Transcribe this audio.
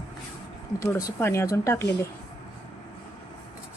मी थोडंसं पाणी अजून टाकलेलं आहे.